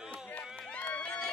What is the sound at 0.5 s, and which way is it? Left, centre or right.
Run, left.